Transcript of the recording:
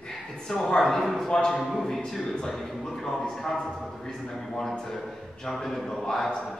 It's so hard, and even with watching a movie too, it's like you can look at all these concepts, but the reason that we wanted to jump into the lives of the